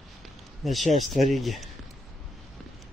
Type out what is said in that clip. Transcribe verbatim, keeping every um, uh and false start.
Начальство Риги.